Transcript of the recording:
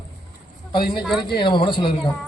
அது இன்னைக்கு வரைக்கும் நம்ம மனசுல இருக்கான்.